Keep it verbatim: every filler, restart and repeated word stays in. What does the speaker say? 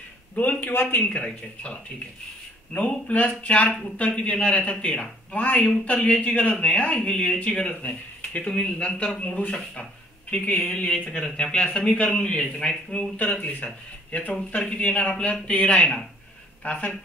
दोन किंवा तीन करायचे आहेत. चला ठीक आहे, नऊ प्लस चार उत्तर किती येणार याचा तेरा. हा, हे उत्तर लिहायची गरज नाही, हा हे लिहायची गरज नाही, हे तुम्ही नंतर मोडू शकता. ठीक आहे, हे लिहायचं गरज नाही, आपल्याला समीकरण लिहायचं नाही, तुम्ही उत्तरच लिहिसाल. याचं उत्तर किती येणार आपल्याला तेरा येणार. तर असं.